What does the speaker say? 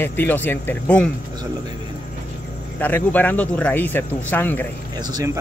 Estilo siente el boom. Eso es lo que viene. Estás recuperando tus raíces, tu sangre. Eso siempre.